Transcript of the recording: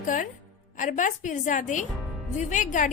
Arbaaz Pirzade, Vivek.